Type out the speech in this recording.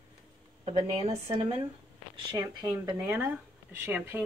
A banana cinnamon, champagne banana, a champagne